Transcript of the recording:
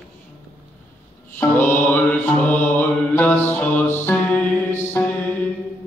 Sol, sol, la, sol, si, si.